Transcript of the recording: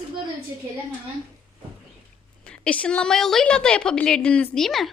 Yastıkları da bir çekelim hemen. Işınlama yoluyla da yapabilirdiniz, değil mi?